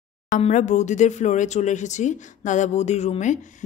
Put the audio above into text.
আমরা বৌদিদের ফ্লোরে চলে এসেছি, দাদা বৌদির রুমে।